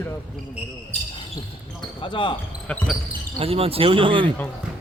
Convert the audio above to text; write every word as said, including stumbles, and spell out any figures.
가자. 하지만 재훈이 형은.